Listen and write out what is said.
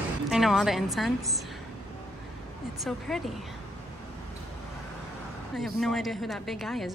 I know all the incense. It's so pretty. I have no idea who that big guy is.